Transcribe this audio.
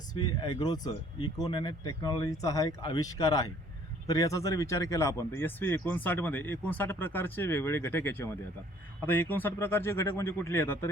SV ॲग्रोचं इकोनॅनो टेक्नॉलॉजीचा हा एक आविष्कार आहे. तर याचा जर विचार केला आपण तर SV 59मध्ये 59 प्रकारचे वेगवेगळे घटक याच्यामध्ये येतात. आता 59 प्रकारचे घटक म्हणजे कुठले येतात? तर